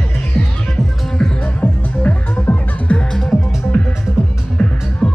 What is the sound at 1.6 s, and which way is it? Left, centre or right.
Music, left.